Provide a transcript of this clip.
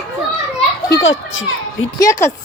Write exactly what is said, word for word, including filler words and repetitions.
কি করছি? ভিডিও করছি।